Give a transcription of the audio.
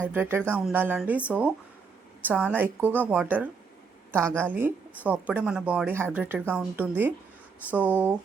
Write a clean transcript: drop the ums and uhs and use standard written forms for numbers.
హైడ్రేటెడ్గా ఉండాలండి. సో చాలా ఎక్కువగా వాటర్ తాగాలి. సో అప్పుడే మన బాడీ హైడ్రేటెడ్గా ఉంటుంది. సో.